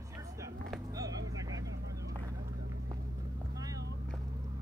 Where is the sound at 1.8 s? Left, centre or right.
Right.